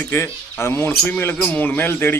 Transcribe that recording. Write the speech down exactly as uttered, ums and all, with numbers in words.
அந்த மூணு ஃபீமேலுக்கு மூணு மேல் தேடி.